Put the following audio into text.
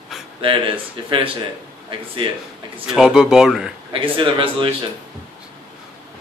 There it is. You're finishing it. I can see it. I can see Bonner. I can see the resolution.